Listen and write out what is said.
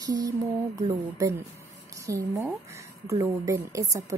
Hemoglobin. Hemoglobin is